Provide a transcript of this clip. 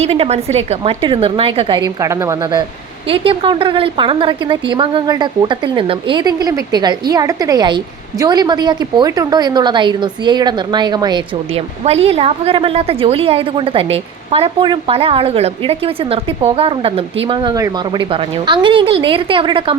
സ്റ്റീവിന്റെ മനസ്സിലേക്ക് മറ്റൊരു നിർണായക കാര്യം കടന്നു വന്നത്. ATM കൗണ്ടറുകളിൽ പണം നിറയ്ക്കുന്ന ടീമംഗങ്ങളുടെ കൂട്ടത്തിൽ നിന്നും ഏതെങ്കിലും വ്യക്തികൾ ഈ അടുത്തിടെയായി ജോലി മതിയാക്കി പോയിട്ടുണ്ടോ എന്നുള്ളതായിരുന്നു CIയുടെ നിർണായകമായ ചോദ്യം. വലിയ ലാഭകരമല്ലാത്ത ജോലിയായതുകൊണ്ട് തന്നെ പലപ്പോഴും പല ആളുകളും ഇടയ്ക്ക് വെച്ച് നിർത്തി പോകാറുണ്ടെന്നും ടീമംഗങ്ങൾ മറുപടി പറഞ്ഞു. അങ്ങനെയെങ്കിൽ നേരത്തെ അവരുടെ